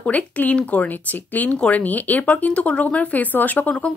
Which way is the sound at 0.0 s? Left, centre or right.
Left.